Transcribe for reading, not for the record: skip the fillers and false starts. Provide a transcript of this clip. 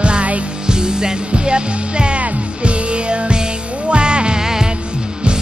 Like shoes and tips and sealing wax.